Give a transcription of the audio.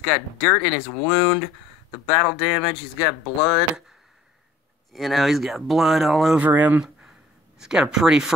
Got dirt in his wound, the battle damage, he's got blood. You know, he's got blood all over him. He's got a pretty